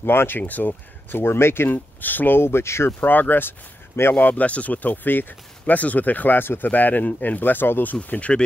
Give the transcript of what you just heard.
Launching. So we're making slow but sure progress. May Allah bless us with tawfiq, bless us with ikhlas, with thabat, and bless all those who've contributed.